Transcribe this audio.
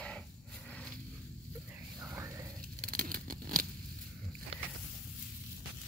There you go.